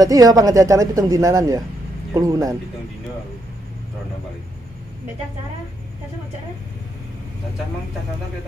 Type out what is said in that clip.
Berarti ya pangganti acara 7 dinanan ya. Kuluhunan. 7 dino aku. Rono paling. Mbak Cacara, Caca mau cara? Cacah mang cah kantor.